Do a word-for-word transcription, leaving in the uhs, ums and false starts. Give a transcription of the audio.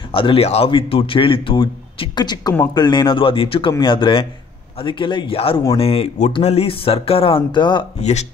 ಅದರಲ್ಲಿ ಹಾವಿತ್ತು, ಚೇಳಿತ್ತು, ಚಿಕ್ಕ ಚಿಕ್ಕ ಮಕ್ಕಳನ್ನೇನಾದರೂ ಅದು ಹೆಚ್ಚು ಕಮ್ಮಿ ಆದರೆ ಅದಕ್ಕೆಲ್ಲ ಯಾರು ಹೊಣೆ? ಒಟ್ಟಿನಲ್ಲಿ ಸರ್ಕಾರ ಅಂತ ಎಷ್ಟು.